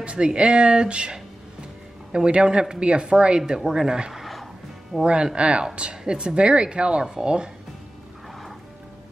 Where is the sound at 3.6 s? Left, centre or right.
Centre.